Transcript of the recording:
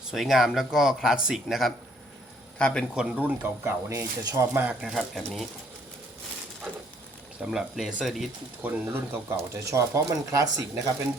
สวยงามแล้วก็คลาสสิกนะครับ ถ้าเป็นคนรุ่นเก่าๆนี่จะชอบมากนะครับ แบบนี้ สำหรับเลเซอร์ดิสคนรุ่นเก่าๆจะชอบเพราะมันคลาสสิกนะครับเป็น